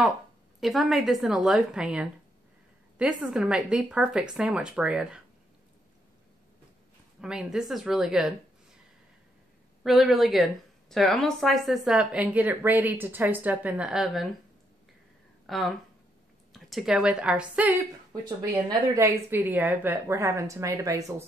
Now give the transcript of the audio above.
If I made this in a loaf pan, this is going to make the perfect sandwich bread. I mean, this is really good. Really, really good. So I'm going to slice this up and get it ready to toast up in the oven to go with our soup, which will be another day's video, but we're having tomato basil